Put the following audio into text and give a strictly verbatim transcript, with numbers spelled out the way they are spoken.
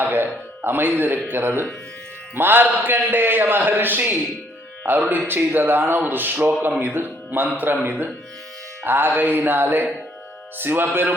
அமைந்திருக்கிறது. மார்க்கண்டேய மகரிஷி அருளி செய்ததான ஒரு ஸ்லோகம் இது, மந்திரம் இது. ஆகையினாலே சிவபெருமான்.